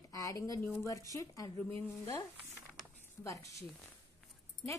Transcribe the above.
Adding a new worksheet and removing a worksheet. Next.